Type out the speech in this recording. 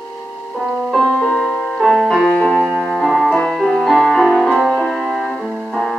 (no speech)